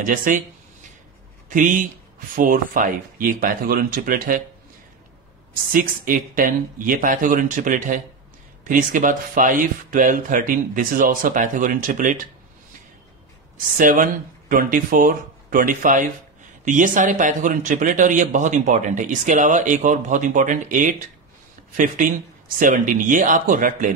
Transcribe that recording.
जैसे 3 4 5 ये एक पाइथागोरियन ट्रिपलेट है, 6 8 10 ये पाइथागोरियन ट्रिपलेट है, फिर इसके बाद 5 12 13 this is also Pythagorean triplet, 7 24 25, तो ये सारे पाइथागोरियन ट्रिपलेट और ये बहुत इंपॉर्टेंट है। इसके अलावा एक और बहुत इंपॉर्टेंट 8 15 17, ये आपको रट लेना।